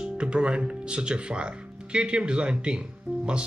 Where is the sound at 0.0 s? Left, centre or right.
Centre.